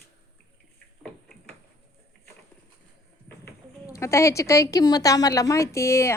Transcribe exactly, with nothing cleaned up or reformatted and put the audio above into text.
आता ह्याची काही किंमत आम्हाला माहिती.